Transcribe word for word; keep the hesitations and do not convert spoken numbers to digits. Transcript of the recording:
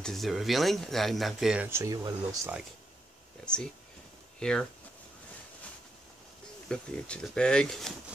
Is it revealing? I'm not going to show you what it looks like. Yeah, see? Here. Look into the bag.